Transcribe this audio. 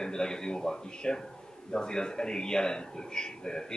Ez jóval kisebb, de azért az elég jelentős.